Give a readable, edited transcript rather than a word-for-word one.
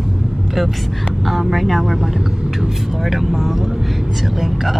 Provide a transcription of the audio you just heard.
Oops. Right now we're about to go to Florida Mall to link up.